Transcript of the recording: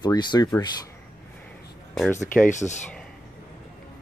Three supers. There's the cases.